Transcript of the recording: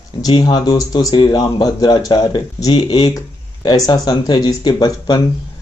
जी हाँ दोस्तों, श्री रामभद्राचार्य जी एक ऐसा संत है जिसके बचपन